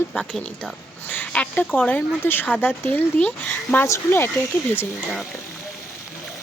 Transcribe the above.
মাখিয়ে নিতে হবে। একটা কড়াইয়ের মধ্যে সাদা তেল দিয়ে মাছগুলো একে একে ভেজে নিতে হবে।